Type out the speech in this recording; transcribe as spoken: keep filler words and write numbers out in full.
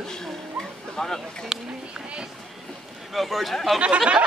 Female version of.